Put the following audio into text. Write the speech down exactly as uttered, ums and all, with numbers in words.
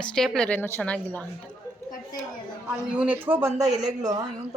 Stapler ಏನೋ ಚೆನ್ನಾಗಿಲ್ಲ ಅಂತ. ಅಲ್ಲಿ ಇವ್ನು ಎತ್ಕೊ ಬಂದ ಎಲೆಗಳು ಇವನ್.